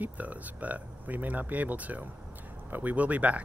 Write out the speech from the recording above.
Keep those, but we may not be able to. But we will be back.